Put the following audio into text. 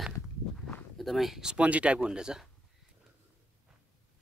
एकदमै स्पन्जी टाइपको हुने रहेछ।